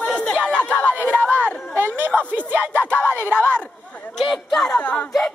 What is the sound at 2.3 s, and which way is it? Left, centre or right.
Music, right.